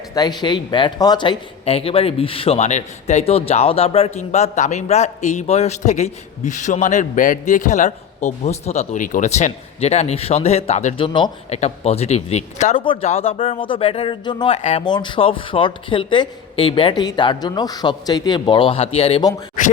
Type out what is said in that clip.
তাই সেই ব্যাট হওয়া চাই একেবারে বিশ্বমানের। তাই তো জাওয়াদ আবরার কিংবা তামিমরা এই বয়স থেকেই বিশ্বমানের ব্যাট দিয়ে খেলার অভ্যস্ততা তৈরি করেছেন, যেটা নিঃসন্দেহে তাদের জন্য একটা পজিটিভ দিক। তার উপর জাওয়াদ আবরারের মতো ব্যাটারের জন্য এমন সব শট খেলতে এই ব্যাটই তার জন্য সবচাইতে বড় হাতিয়ার এবং।